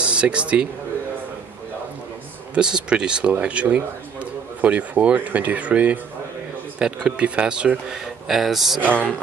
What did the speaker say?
60. This is pretty slow actually. 44, 23. That could be faster, as